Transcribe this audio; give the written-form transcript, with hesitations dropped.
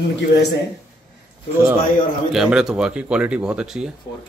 की वजह से फिरोज भाई और हमीद। कैमरे तो वाकई क्वालिटी बहुत अच्छी है।